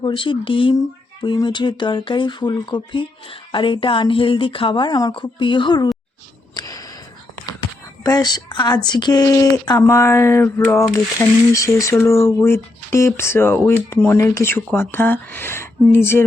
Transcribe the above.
করেছি ডিম, পুঁই মেটুরির তরকারি, ফুলকপি, আর এটা আনহেলদি খাবার, আমার খুব প্রিয়। ব্যাস, আজকে আমার ব্লগ এখানেই শেষ হলো, with tips, with মনের কিছু কথা, নিজের।